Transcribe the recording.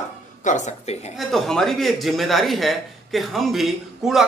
कर सकते हैं। तो हमारी भी एक जिम्मेदारी है कि हम भी कूड़ा।